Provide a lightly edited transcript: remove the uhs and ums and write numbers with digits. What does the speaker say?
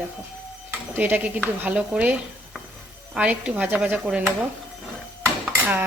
দেখো, তো এটাকে কিন্তু ভালো করে আর একটু ভাজা ভাজা করে নেব। আর